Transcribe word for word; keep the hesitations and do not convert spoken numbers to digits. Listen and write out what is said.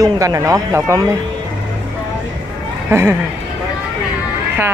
ยุ่งกันนะเนาะเราก็ไม่ ค่ะ